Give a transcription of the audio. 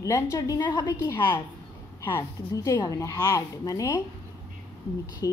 Lunch or dinner হবে কি have? Have দুইটাই হবে না, হ্যাড মানে খেয়ে।